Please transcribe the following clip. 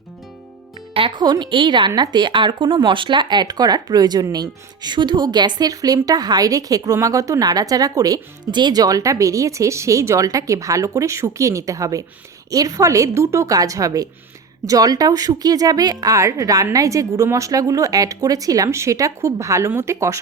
এখন এই রান্নাতে আর কোনো মশলা অ্যাড করার প্রয়োজন নেই। শুধু গ্যাসের ফ্লেমটা হাই রেখে ক্রমাগত নাড়াচাড়া করে যে জলটা বেরিয়েছে সেই জলটাকে ভালো করে শুকিয়ে নিতে হবে। এর ফলে দুটো কাজ হবে, জলটাও শুকিয়ে যাবে আর রান্নায় যে গুঁড়ো মশলাগুলো অ্যাড করেছিলাম সেটা খুব ভালো মতো কষা।